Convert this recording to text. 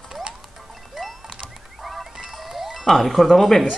Ah, ricordavo bene.